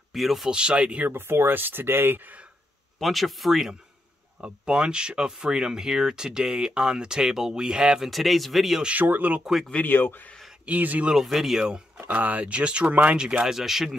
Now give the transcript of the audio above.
Beautiful sight here before us today. Bunch of freedom. A bunch of freedom here today on the table. We have in today's video, short little quick video, easy little video. Just to remind you guys, I shouldn't